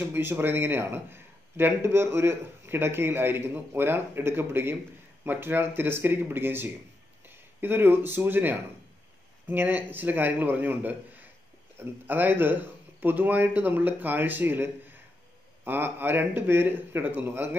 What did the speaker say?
ഈശോ പറയുന്നത് ഇങ്ങനെയാണ്: രണ്ടുപേർ ഒരു കിടക്കയിൽ ആയിരിക്കുന്നു, ഒരാൾ എടുക്കപ്പെടുകയും മറ്റൊരാൾ തിരസ്കരിക്കപ്പെടുകയും ചെയ്യും. ഇതൊരു സൂചനയാണ്. ഇങ്ങനെ ചില കാര്യങ്ങൾ പറഞ്ഞുകൊണ്ട്, അതായത് പൊതുവായിട്ട് നമ്മളുടെ കാഴ്ചയിൽ ആ രണ്ടു പേര് കിടക്കുന്നു.